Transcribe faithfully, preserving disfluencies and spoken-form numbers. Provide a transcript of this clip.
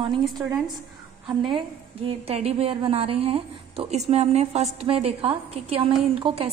Morning students, हमने ये teddy bear बना रहे हैं। तो इसमें हमने फर्स्ट में देखा कि, कि हमें इनको कैसे।